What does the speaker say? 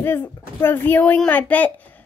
reviewing my